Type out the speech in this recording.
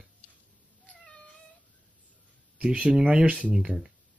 Ты все не наешься никак.